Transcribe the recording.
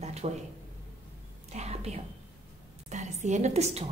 That way, they're happier. That is the end of the story.